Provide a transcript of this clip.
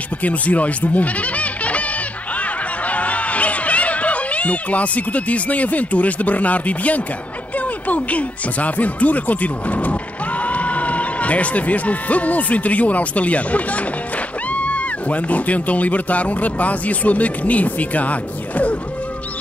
Pequenos heróis do mundo. No clássico da Disney, Aventuras de Bernardo e Bianca. É tão empolgante. Mas a aventura continua. Desta vez no fabuloso interior australiano. Quando tentam libertar um rapaz e a sua magnífica águia.